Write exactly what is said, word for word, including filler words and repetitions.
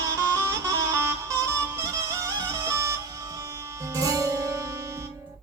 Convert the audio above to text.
(no speech)